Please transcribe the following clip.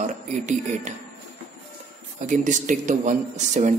88. Again this take the 170.